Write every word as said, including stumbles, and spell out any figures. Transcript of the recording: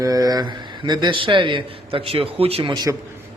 Не дешеві, так що хочемо, щоб.